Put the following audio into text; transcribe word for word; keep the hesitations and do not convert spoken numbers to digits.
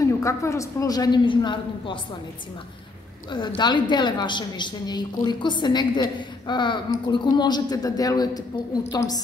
Kakvo je raspoloženje među narodnim poslanicima? Da li dele vaše mišljenje i koliko se negde, koliko možete da delujete u tom